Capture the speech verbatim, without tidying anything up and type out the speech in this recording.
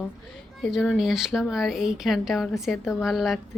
এই জন্য নিয়ে আসলাম। আর এইখানটা আমার কাছে এত ভালো লাগতে।